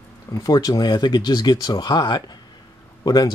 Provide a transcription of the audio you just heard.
Unfortunately, I think it just gets so hot, what ends